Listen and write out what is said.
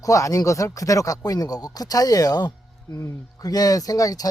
그 아닌 것을 그대로 갖고 있는 거고, 그 차이예요. 그게 생각의 차이.